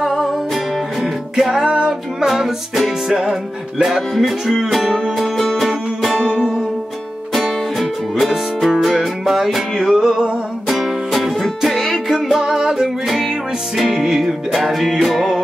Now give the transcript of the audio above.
Count my mistakes and let me through. Whisper in my ear, take more than we received, and your